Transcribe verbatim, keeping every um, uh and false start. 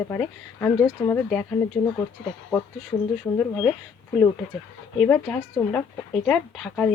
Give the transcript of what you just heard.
পারে। আমি জাস্ট তোমাদের দেখানোর জন্য করছি। দেখো কত সুন্দর সুন্দরভাবে ফুলে উঠেছে। এবার জাস্ট তোমরা এটা ঢাকা দিয়ে।